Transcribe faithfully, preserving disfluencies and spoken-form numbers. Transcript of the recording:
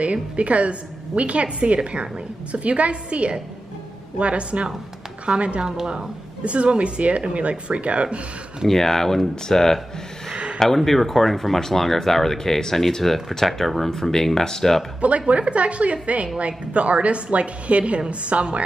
Because we can't see it apparently. So if you guys see it, let us know. Comment down below. This is when we see it and we like freak out. Yeah, I wouldn't, uh, I wouldn't be recording for much longer if that were the case. I need to protect our room from being messed up. But like, what if it's actually a thing? Like the artist like hid him somewhere.